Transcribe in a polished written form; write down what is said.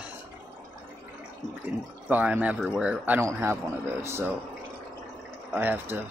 You can buy them everywhere. I don't have one of those, so I have to